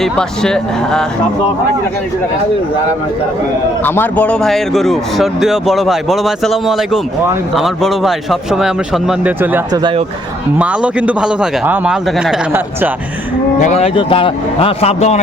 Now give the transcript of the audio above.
এই পাশে আমার বড় ভাইয়ের গরু, শ্রদ্ধেয় বড় ভাই। বড় ভাই, সালামু আলাইকুম। আমার বড় ভাই সবসময় আমরা সম্মান দিয়ে চলে যাচ্ছে। যাই হোক, মালও কিন্তু ভালো থাকে। হ্যাঁ, মাল দেখেন। আচ্ছা। দেখেন, এই যে হ্যাঁ, চাপ দেওয়া।